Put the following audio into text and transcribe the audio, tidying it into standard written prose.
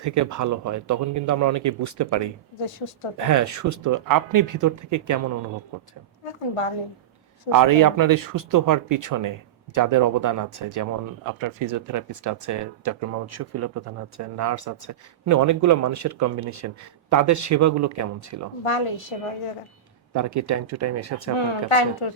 থেকে ভালো হয় তখন কিন্তু আমরা অনেকেই বুঝতে পারি যে সুস্থ। হ্যাঁ, সুস্থ। আপনি ভিতর থেকে কেমন অনুভব করছেন? এখন ভালোই। আর এই আপনার এই সুস্থ হওয়ার পিছনে যাদের অবদান আছে, যেমন আপনার ফিজিওথেরাপিস্ট আছে, ডক্টর মোহাম্মদ শফিউল্লাহ প্রধান আছে, নার্স আছে, মানে অনেকগুলো মানুষের কম্বিনেশন, তাদের সেবাগুলো কেমন ছিল? ভালোই সেবা এই জায়গায়। তারা কি time to time এসেছে আপনার কাছে? Time to.